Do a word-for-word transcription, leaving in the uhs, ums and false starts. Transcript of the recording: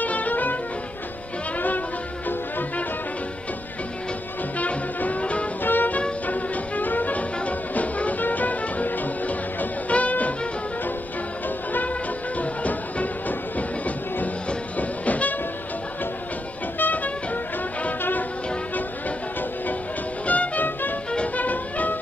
(no speech)